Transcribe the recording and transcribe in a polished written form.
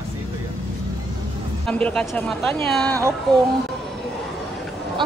Ambil kacamatanya, opung.